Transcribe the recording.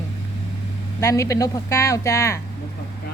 ด้านนี้เป็นนพเก้าจ้า นพเก้า